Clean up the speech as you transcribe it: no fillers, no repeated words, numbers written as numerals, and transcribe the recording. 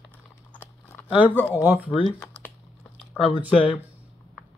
Out of all three, I would say